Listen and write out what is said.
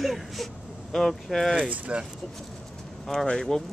Okay. All right. Well,